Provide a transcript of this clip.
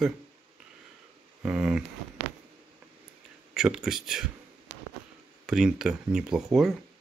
Четкость принта неплохая.